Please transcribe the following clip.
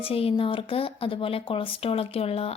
ചെയ്യുന്നവർക്ക്, അതുപോലെ കൊളസ്ട്രോളൊക്കെ ഉള്ള